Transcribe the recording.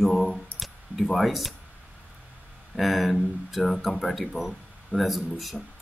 Your device and compatible resolution.